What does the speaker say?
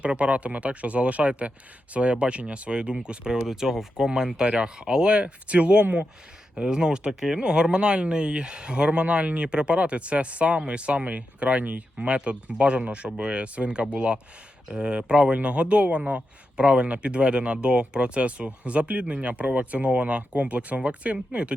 Препаратами, так що залишайте своє бачення, свою думку з приводу цього в коментарях. Але в цілому, знову ж таки, ну, гормональні препарати — це самий-самий крайній метод. Бажано, щоб свинка була правильно годована, правильно підведена до процесу запліднення, провакцинована комплексом вакцин. Ну і тоді.